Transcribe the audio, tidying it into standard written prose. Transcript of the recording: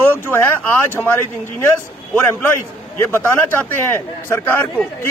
लोग जो है आज हमारे इंजीनियर्स और एम्प्लॉइज ये बताना चाहते हैं सरकार को कि।